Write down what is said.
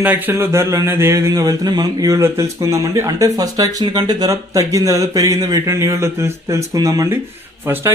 Action లో ధరలు అనేది ఏ విధంగా వెళ్తున్నాయి మనం ఈ వీడియోలో తెలుసుకుందామండి. అంటే ఫస్ట్ యాక్షన్ కంటే ధర తగ్గిందా లేదా పెరిగిందా వీటిని ఈ వీడియోలో తెలుసుకుందామండి. ఫస్ట్.